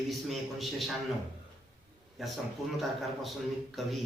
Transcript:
23 मे 1996 या संपूर्ण तारखांपासून मी कवी.